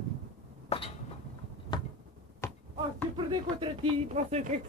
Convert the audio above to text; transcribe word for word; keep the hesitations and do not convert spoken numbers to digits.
Oh, se eu perder contra ti, não sei o que é que.